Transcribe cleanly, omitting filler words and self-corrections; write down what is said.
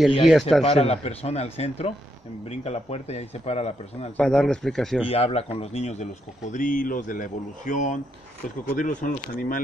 Y el guía está al se para la persona al centro, brinca la puerta y ahí se para la persona al centro. Para dar la explicación. Y habla con los niños de los cocodrilos, de la evolución. Los cocodrilos son los animales.